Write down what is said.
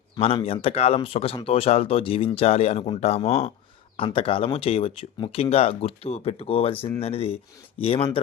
మనం ఎంతకాలం సుఖ సంతోషాలతో జీవించాలి అనుకుంటామో అంతకాలము చేయవచ్చు. ముఖ్యంగా గుర్తు పెట్టుకోవాల్సిందనేది ఏ మంత్రం.